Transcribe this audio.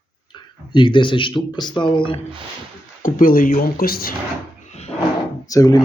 Їх 10 штук поставили. Купили ёмкость. Це в.